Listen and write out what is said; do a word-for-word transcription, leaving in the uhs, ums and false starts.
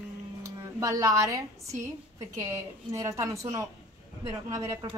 Ballare, sì, perché in realtà non sono una vera e propria.